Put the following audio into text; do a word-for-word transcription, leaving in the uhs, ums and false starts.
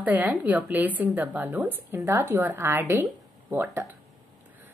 The end we are placing the balloons. In that you are adding water.